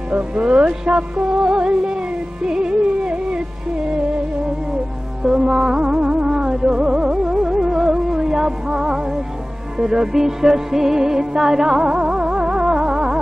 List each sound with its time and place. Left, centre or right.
0.1 s music: right
5.2 s music: centre